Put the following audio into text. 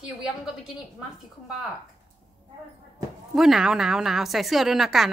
We haven't got the guinea. Matthew, come back. อุ้ยหนาวหนาวหนาวใส่เสื้อด้วยนะกัน